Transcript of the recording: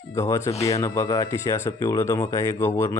गव्हाचं बियाणं बघा, अतिशय असं पिवळं दमक आहे. गहूवरनं.